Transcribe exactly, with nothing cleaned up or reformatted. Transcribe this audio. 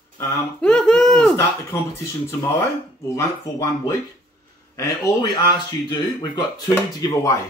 Um, we'll start the competition tomorrow. We'll run it for one week. And all we ask you do, we've got two to give away.